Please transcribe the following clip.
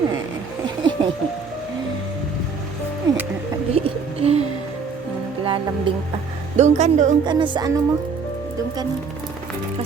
Naglalambing pa. Doon ka na sa ano mo. Doon ka na.